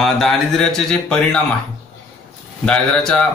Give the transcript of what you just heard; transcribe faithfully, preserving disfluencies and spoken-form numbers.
दारिद्र्याचे जे परिणाम आहेत, दारिद्र्याच्या.